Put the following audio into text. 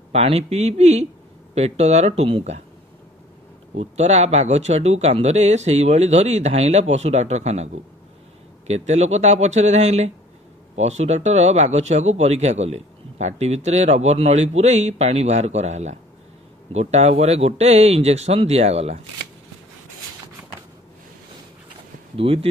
ପାଣି ପିଇ ପିଇ ପେଟ ତାର ଟୁମୁକା। ଉତ୍ତରା ବାଘ ଛୁଆଟିକୁ କାନ୍ଧରେ ସେଇଭଳି ଧରି ଧାଇଁଲା ପଶୁ ଡାକ୍ତରଖାନାକୁ। କେତେ ଲୋକ ତା ପଛରେ ଧାଇଁଲେ। ପଶୁ ଡାକ୍ତର ବାଘ ଛୁଆକୁ ପରୀକ୍ଷା କଲେ। ପାଟି ଭିତରେ ରବର ନଳୀ ପୂରେଇ ପାଣି ବାହାର କରାହେଲା। ଗୋଟା ପରେ ଗୋଟେ ଇଞ୍ଜେକ୍ସନ ଦିଆଗଲା। 2।